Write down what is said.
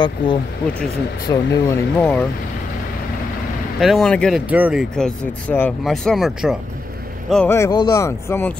Which isn't so new anymore. I don't want to get it dirty because it's my summer truck. Oh, hey, hold on. Someone's